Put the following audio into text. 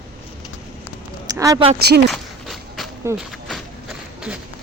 আর পাচ্ছি না।